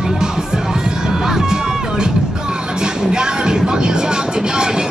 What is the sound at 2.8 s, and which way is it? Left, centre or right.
Vehicle, right.